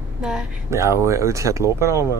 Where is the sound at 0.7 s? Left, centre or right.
Right.